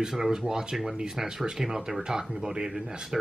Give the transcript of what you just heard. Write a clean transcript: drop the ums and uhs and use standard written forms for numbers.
That I was watching when these knives first came out, they were talking about it in S30.